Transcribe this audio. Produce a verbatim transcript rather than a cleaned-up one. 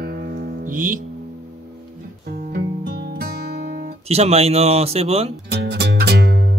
E, D sharp minor seven.